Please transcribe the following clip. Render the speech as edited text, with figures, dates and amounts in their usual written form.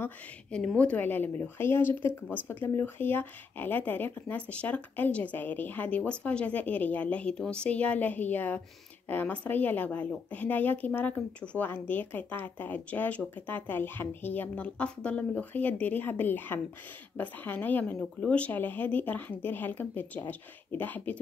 نموتوا على الملوخية. جبت لكم وصفه الملوخية على طريقه ناس الشرق الجزائري. هذه وصفه جزائرية، لا هي تونسية لا هي مصرية لا والو. هنايا كيما راكم تشوفوا عندي قطع تاع الدجاج وقطع تاع اللحم. هي من الأفضل الملوخية ديريها باللحم، بس حنايا ما ناكلوش على هذه راح نديرها لكم بالدجاج. إذا حبيتوا.